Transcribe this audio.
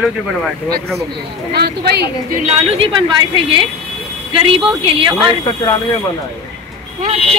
लालू जी बनवाए थे। हाँ, तो भाई जो लालू जी बनवाए थे ये गरीबों के लिए। और 1994 बनाए। हाँ।